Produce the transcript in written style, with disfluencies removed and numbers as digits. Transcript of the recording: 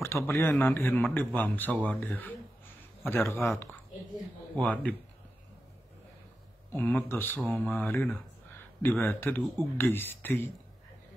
Horta balyaynaan dhihin ma dhib baa mise waa dheef. Adeer, qaadku waa dhib, ummadda Soomaalina dhibaatadu u geystay.